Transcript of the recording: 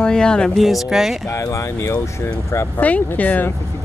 Oh yeah, the view's great. Skyline, the ocean, Crab Park. Thank you.